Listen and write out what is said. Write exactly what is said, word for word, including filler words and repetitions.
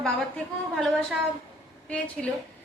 বাবার থেকেও ভালোবাসা পেয়েছিল।